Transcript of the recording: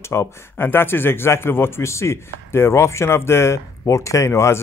Top. And that is exactly what we see. The eruption of the volcano has